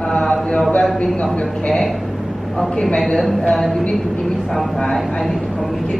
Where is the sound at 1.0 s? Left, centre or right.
Left.